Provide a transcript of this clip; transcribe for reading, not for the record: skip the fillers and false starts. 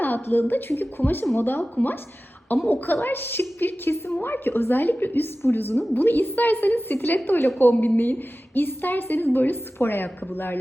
Rahatlığında çünkü kumaşı modal kumaş ama o kadar şık bir kesim var ki özellikle üst bluzunun. Bunu isterseniz stiletto ile kombinleyin, isterseniz böyle spor ayakkabılarla.